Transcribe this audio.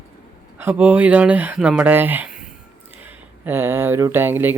അപ്പോൾ ഇതാണ് നമ്മുടെ ഒരു ടാങ്കിലേക്ക്.